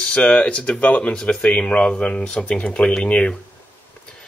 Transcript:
It's a development of a theme rather than something completely new.